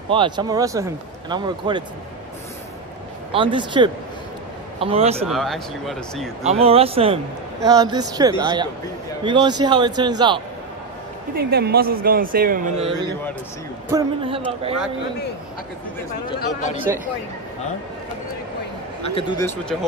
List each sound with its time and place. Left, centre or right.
0.1 s a man's voice: centre
3.3 s a man's voice: centre
5.2 s speech: centre
6.4 s a man's voice: right
11.3 s a man's voice: right
19.0 s speech: centre